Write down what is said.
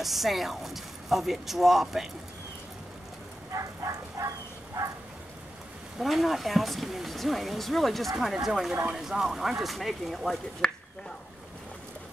Sound of it dropping. But I'm not asking him to do anything. He's really just kind of doing it on his own. I'm just making it like it just fell.